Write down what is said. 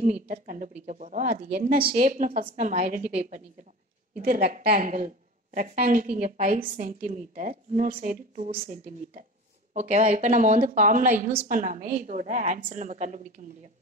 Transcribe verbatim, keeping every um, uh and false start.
Metre கண்டுபிடிக்க போகிறோம். அது என்ன ஷேப்னு ஃபஸ்ட் நம்ம ஐடென்டிஃபை பண்ணிக்கணும். இது ரெக்டாங்கிள். ரெக்டாங்கிளுக்கு இங்கே ஃபைவ் சென்டிமீட்டர், இன்னொரு side two centimetre. ஓகேவா? இப்போ நம்ம வந்து ஃபார்முலா யூஸ் பண்ணாமே இதோட ஆன்சர் நம்ம கண்டுபிடிக்க முடியும்.